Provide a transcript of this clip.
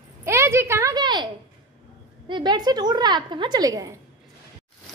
ए जी कहाँ गए? बेडशीट उड़ रहा है, आप कहाँ चले गए?